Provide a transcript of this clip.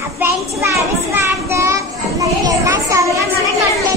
Bench ಬಾರಿಸಬಾರ್ದು, ನಮಗೆಲ್ಲ ಸವಲತ್ತು.